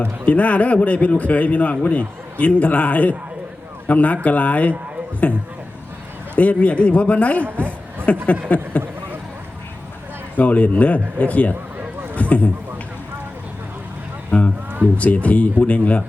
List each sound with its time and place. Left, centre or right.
0.0 s a man's voice: left
7.4 s a woman's voice: right
8.0 s a man's voice: left
10.3 s a man's voice: left
12.1 s a sound: left
14.3 s a man's voice: left